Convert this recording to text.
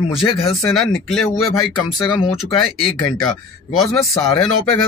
मुझे घर से ना निकले हुए भाई कम से कम हो चुका है 1 घंटा, because मैं 9:30 पे घर।